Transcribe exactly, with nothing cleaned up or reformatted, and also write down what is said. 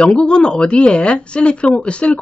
영국은 어디에 실리콘,